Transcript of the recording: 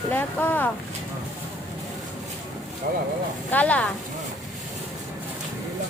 แล้วก็ Kala, kala. Kala.